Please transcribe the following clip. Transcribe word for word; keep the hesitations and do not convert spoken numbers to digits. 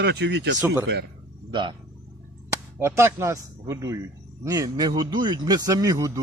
Короче, Вітя, Супер. Супер. Да. Отак нас годують. Ні, не годують, ми самі годуємо.